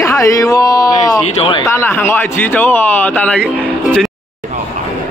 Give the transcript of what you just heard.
係喎，你係始祖嚟。但係我係始祖喎，但係。